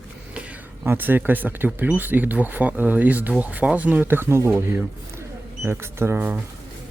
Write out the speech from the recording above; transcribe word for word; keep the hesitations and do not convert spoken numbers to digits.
А це якась Active Plus їх двохфа... із двохфазною технологією. Екстра.